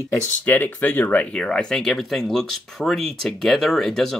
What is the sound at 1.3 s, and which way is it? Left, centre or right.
Speech, centre.